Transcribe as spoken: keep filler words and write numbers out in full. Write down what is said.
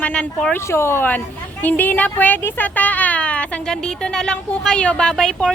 Portion. Hindi na pwede sa taas. Hanggang dito na lang po kayo. Bye-bye.